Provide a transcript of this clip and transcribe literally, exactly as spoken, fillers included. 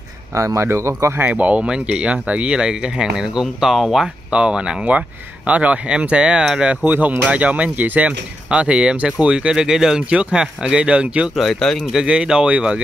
À, mà được có, có hai bộ mấy anh chị á, tại vì đây cái hàng này nó cũng to quá, to và nặng quá. Đó rồi em sẽ khui thùng ra cho mấy anh chị xem. Đó, thì em sẽ khui cái ghế đơn trước ha, ghế đơn trước rồi tới cái ghế đôi và.